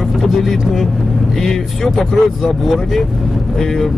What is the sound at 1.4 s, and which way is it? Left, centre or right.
Speech, centre.